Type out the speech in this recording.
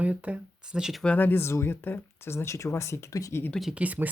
Це значить, ви аналізуєте, це значить, у вас ідуть якісь.